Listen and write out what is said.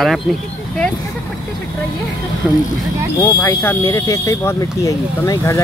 रहे हैं अपनी फेस पे से पट्टी छट रही है। ओ भाई साहब मेरे फेस पे ही बहुत मिट्टी है, तो मैं घर।